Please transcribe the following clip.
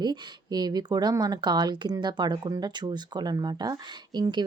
ఏవి కూడా మన కాలు కింద పడకుండా చూసుకోవాలన్నమాట. ఇంక.